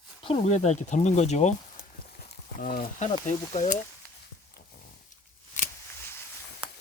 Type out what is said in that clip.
풀 위에다 이렇게 덮는 거죠. 하나 더 해볼까요?